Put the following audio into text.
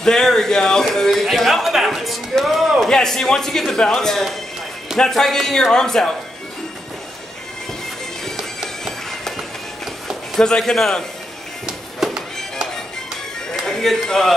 There we go. I got the balance. Go. Yeah, see, once you get the balance, now try getting your arms out. Because I can get.